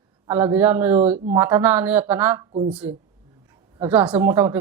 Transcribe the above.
আল্লাহ দিলে আপনার ওই মাথা না নিয়ে কেনা কমছে, একটু আছে মোটামুটি।